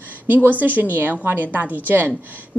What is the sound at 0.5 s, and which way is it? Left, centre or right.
A woman's voice, right.